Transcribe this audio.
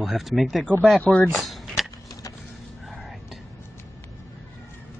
We'll have to make that go backwards. All right.